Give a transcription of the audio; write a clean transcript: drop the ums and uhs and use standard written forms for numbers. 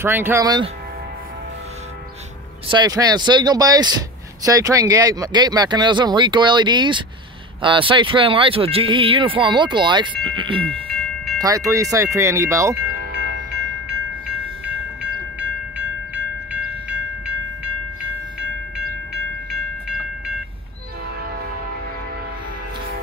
Train coming. Safetran signal base, Safetran gate mechanism, Rico LEDs, Safetran lights with GE uniform lookalikes, Type 3 Safetran E-bell.